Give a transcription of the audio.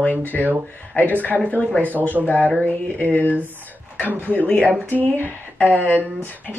To. I just kind of feel like my social battery is completely empty and I just